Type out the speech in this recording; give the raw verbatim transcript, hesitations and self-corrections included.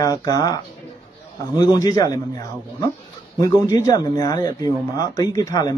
ကငွေကုန်ကြေးကျလည်းမများဘူးပေါ့နော်။ငွေကုန်ကြေးကျမများတဲ့အပြင်မှာကရိကထလည်း